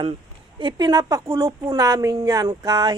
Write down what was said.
Ipinapakulo po namin yan kahit